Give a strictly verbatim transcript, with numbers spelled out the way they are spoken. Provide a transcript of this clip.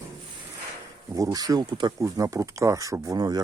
Ворушилку таку на прутках, щоб воно як.